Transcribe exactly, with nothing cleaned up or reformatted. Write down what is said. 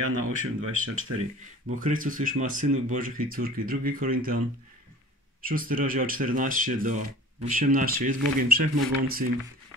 Jana osiem, dwadzieścia cztery. Bo Chrystus już ma synów Bożych i córki. Drugi Koryntian, szósty rozdział, czternaście do osiemnastu. Jest Bogiem Wszechmogącym.